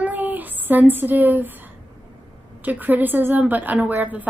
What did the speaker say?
Sensitive to criticism, but unaware of the fact.